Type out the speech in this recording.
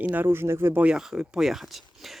I na różnych wybojach pojechać.